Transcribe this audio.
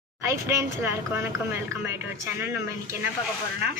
Hi friends, எல்லாருக்கும் வணக்கம். Welcome back to our channel. நம்ம இன்றைக்கி என்ன பார்க்க போகிறோம்னா,